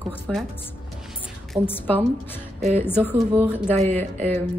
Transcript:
Kort voor hebt. Ontspan. Zorg ervoor dat je